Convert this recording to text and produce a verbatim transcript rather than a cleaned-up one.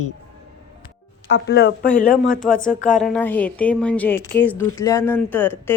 आपलं पहिलं महत्त्वाचं कारण आहे ते म्हणजे केस धुतल्यानंतर ते.